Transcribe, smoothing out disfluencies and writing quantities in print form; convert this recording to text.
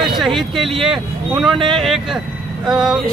शहीद के लिए उन्होंने एक।